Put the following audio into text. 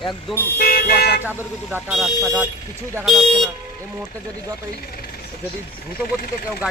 একদম কুয়াশা চাদর কিন্তু ঢাকা, রাস্তাঘাট কিছুই দেখা যাচ্ছে না। এই মুহূর্তে যদি দ্রুত গতিতে কেউ গাড়ি।